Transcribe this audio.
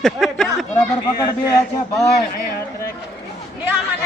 બરાબર પકડ, બે છે ભાઈ.